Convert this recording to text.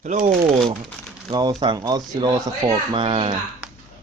ฮัลโหล เราสั่งออสซิโลสโคปมา